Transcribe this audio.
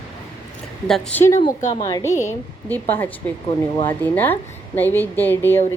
ದಕ್ಷಿಣ ಮುಖ ಮಾಡಿ ದೀಪ ಹಚ್ಚಬೇಕು ನೀವು ಆ ದಿನ. ನೈವೇದ್ಯ ಇಡಿ. ಅವ್ರಿಗೆ.